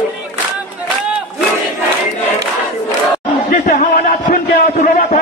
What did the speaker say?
जिसे हवालात खून के आंसू रोवा था।